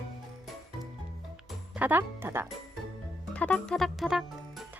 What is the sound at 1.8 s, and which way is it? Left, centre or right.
Speech, centre.